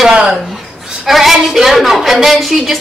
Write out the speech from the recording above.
Or anything, I don't know. And then she just